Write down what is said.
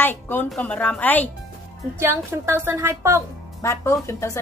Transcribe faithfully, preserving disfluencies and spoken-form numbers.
កូនកុំបារម្ភអី អញ្ចឹងខ្ញុំទៅសិនហើយពុក បាទពូខ្ញុំទៅសិន។